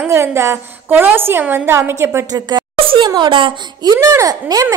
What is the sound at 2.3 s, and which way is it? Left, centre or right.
A child's voice, right.